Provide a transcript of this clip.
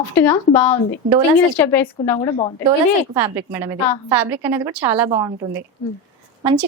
Soft గా బాగుంది. Single డోలా silk. Step వేసుకున్నా కూడా బాగుంటుంది. డోలా silk fabric madam ఇది. ఫ్యాబ్రిక్ అనేది కూడా చాలా బాగుంటుంది. మంచి.